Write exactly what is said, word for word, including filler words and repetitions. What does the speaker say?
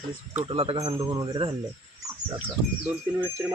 Total आता घाण धुवून वगैरे झालेलं आहे. तर आता दोन तीन वेळेस तरी.